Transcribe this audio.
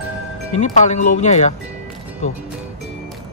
Ini paling low-nya ya. Tuh.